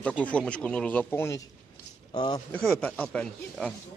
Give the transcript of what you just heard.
Такую формочку нужно заполнить. You have a pen? A pen.